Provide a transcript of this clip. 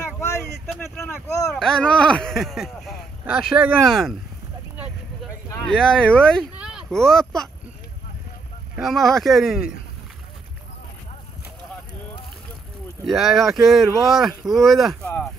Estamos entrando agora. É nóis. Tá chegando. E aí, oi? Opa! Chama o vaqueirinho. E aí, vaqueiro, bora, cuida.